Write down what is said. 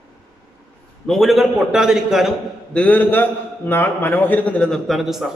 നൂലുകൾ പൊട്ടാതിരിക്കാനും ദീർഘനാൾ മനോഹരിത നിലനിർത്താനും ഇത്.